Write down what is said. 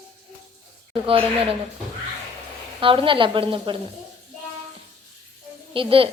ഓരോന്നോരോന്ന്. അവിടുന്നല്ല, ഇവിടുന്ന് ഇവിടുന്ന്. ഇത്.